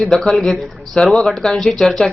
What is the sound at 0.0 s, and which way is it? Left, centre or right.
A woman's voice, centre.